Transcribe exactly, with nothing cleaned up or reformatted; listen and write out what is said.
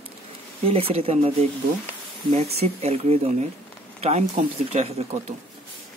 এই লেকচারটিতে আমরা দেখব ম্যাক্সহিপ অ্যালগরিদমের টাইম কমপ্লেক্সিটি আসলে কত।